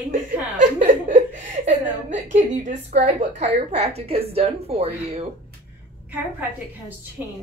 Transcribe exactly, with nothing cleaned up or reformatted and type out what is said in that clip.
Me come. And then can you describe what chiropractic has done for you? Chiropractic has changed.